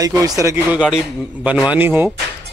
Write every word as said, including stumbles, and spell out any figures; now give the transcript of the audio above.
को इस तरह की कोई गाड़ी बनवानी हो।